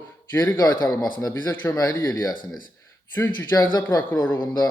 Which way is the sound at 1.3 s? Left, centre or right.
Left.